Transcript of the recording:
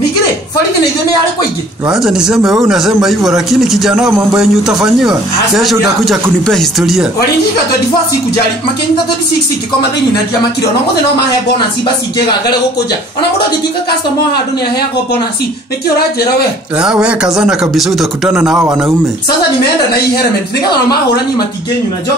Ningĩ rĩ, borithi na ithuĩ nĩ yarĩ kwaingĩ. Wacha niseme wewe unasema hivyo, lakini kijana, mambo yenye utafanyiwa kesho utakuja kunipea historia. Walinishika 24 sikujali, makinyita 26 ngĩkoma thĩinĩ na ndiamakire. Ona ũmũthĩ no mahe bonus basi ngĩgangare gũkũ nja. Ona mũndũ angĩtuĩka customer wa handũ nĩ aheagwo bonus. Nĩkĩ ũranjĩra we? Ah, we kazana kabisa, utakutana na hao wanaume. Sasa nimeenda na hii helmet nĩgetha ona mahũra niĩ matingĩnyuna.